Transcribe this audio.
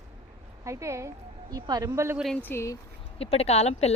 అయితే ఈ పరుంబళ్ళ గురించి ఇప్పటి కాలం పిల్లలు.